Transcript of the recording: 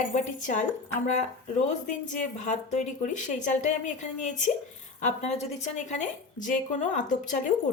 এক বাটি চাল, আমরা রোজ দিন যে ভাত তৈরি করি সেই চালটাই আমি এখানে নিয়েছি। আপনারা যদি চান এখানে যে কোনো আতপ চালেও।